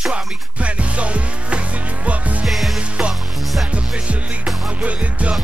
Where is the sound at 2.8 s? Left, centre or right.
Centre.